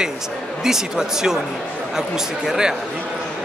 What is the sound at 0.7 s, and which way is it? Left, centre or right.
Speech, centre.